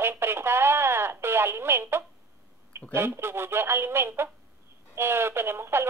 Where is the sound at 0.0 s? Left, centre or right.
Right.